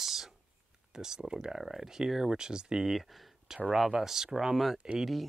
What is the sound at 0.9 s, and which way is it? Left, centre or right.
Speech, centre.